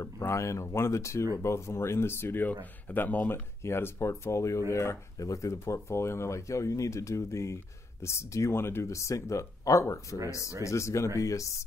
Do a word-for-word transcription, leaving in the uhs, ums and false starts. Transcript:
Brian or one of the two or both of them were in the studio Right. at that moment. He had his portfolio there. They looked through the portfolio and they're like, "Yo, you need to do the this. Do you want to do the sing, the artwork for this? Because Right, right, this is going to be a,